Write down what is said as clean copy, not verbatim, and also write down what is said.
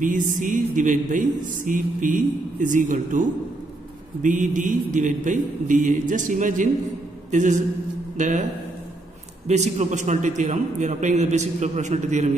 BC divided by CP is equal to BD divided by DA. Just imagine this is the basic proportionality theorem. We are applying the basic proportionality theorem.